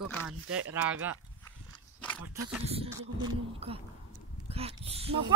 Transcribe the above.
Cante, raga. Guardate le strade come nunca. Cazzo. Ma.